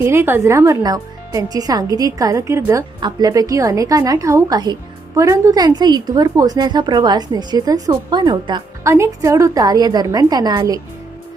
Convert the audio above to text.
एक अजरामर नाव. त्यांची सांगीतिक कारकीर्द आपल्यापैकी अनेकांना ठाऊक आहे, परंतु त्यांचा इथवर पोहोचण्याचा प्रवास निश्चितच सोपा नव्हता. अनेक चढ उतार या दरम्यान त्यांना आले.